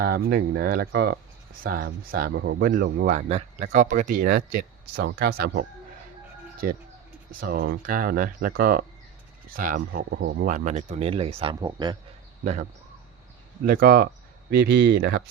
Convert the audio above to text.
31นะแล้วก็33โอ้โหเบิ้ลลงเมื่อวานนะแล้วก็ปกตินะ7 2 9 3 6 7 2 9นะแล้วก็36โอ้โหเมื่อวานมาในตัวนี้เลย36นะครับ แล้วก็ VP นะครับ